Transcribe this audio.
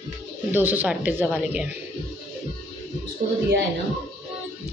260 pizza वाले के। उसको तो दिया है ना।